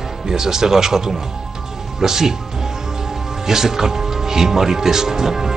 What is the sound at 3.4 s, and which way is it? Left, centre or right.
Speech, centre.